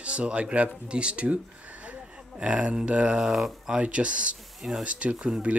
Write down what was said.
So I grabbed these two, and I just, still couldn't believe.